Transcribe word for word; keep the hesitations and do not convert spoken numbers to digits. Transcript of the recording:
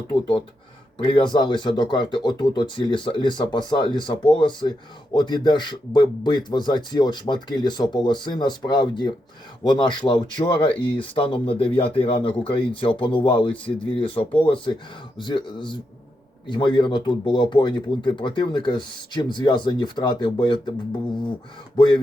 Тут от прив'язалися до карти, отут оці ліса, лісопоса, лісополоси. От іде ж битва за ці от шматки лісополоси. Насправді вона йшла вчора, і станом на дев'ятий ранок українці опанували ці дві лісополоси. З, з, ймовірно, тут були опорні пункти противника, з чим зв'язані втрати в боє- в бойовій.